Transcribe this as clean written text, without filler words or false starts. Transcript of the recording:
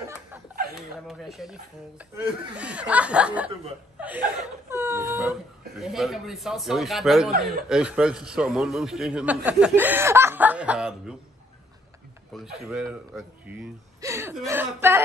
A mão vem cheia de fungo. Eu espero que sua mão não esteja no lugar errado, viu? Quando estiver aqui. Pera.